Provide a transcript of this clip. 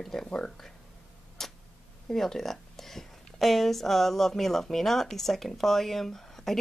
Did it work? Maybe I'll do that. Is Love Me, Love Me Not, the second volume. I do.